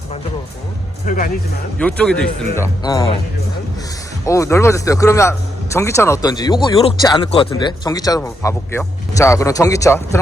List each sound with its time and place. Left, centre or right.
1.0 s speech: left
1.8 s speech: centre
2.8 s speech: centre
4.3 s speech: centre